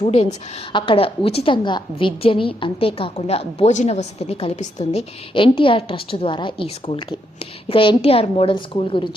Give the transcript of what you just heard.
Students అక్కడ ఉచితంగా విద్యని, అంతేకాకుండా భోజన వసతిని కల్పిస్తుంది ఎన్టీఆర్ ట్రస్ట్ ద్వారా ఈ స్కూల్కి. ఇక ఎన్టీఆర్ మోడల్ స్కూల్ గురించి.